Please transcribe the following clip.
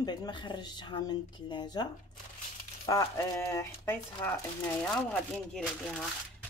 بعد ما خرجتها من الثلاجة فحطيتها هنايا وغادي ندير عليها